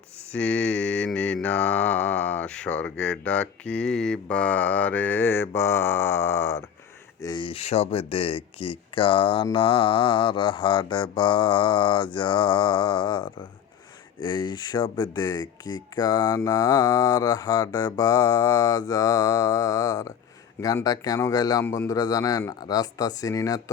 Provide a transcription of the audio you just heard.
চিনি না, স্বর্গে ডাকি বারে বার। এইসব দেখি কানার হাট বাজার, এইসব দেখি কানার হাট বাজার। গানটা কেন গাইলাম বন্ধুরা জানেন? রাস্তা চিনি না তো।